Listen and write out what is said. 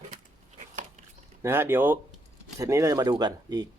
นะฮะเดี๋ยวเสร็จนี้เราจะมาดูกันอีก